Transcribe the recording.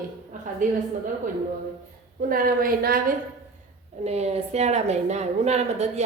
આખા દિવસમાં તડકો જ ન આવે. ઉનાળામાં ના આવે અને શિયાળામાં ના આવે. ઉનાળામાં દરિયા.